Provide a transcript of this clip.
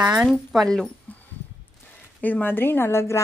And பல்லு இது மாதிரி நல்லா.